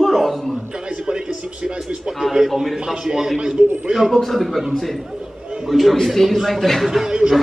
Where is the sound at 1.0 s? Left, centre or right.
Right.